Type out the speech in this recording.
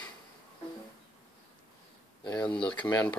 And the command